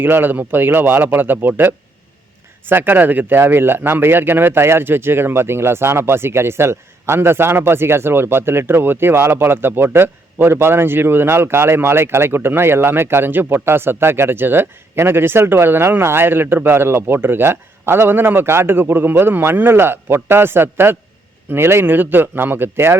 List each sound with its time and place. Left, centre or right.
0.0 s a man's voice: right